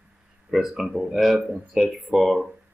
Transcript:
Press Ctrl F and search for